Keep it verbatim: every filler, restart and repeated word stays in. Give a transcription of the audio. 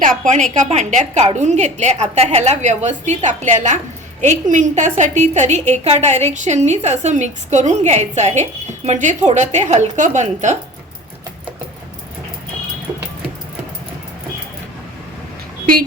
आपण एका भांड्यात काढून घेतले. आता ह्याला व्यवस्थित आपल्याला एक मिनिटासाठी तरी एका डायरेक्शननीच असं मिक्स करून घ्यायचं आहे, म्हणजे थोडं ते हलकं बनतं. पीठ.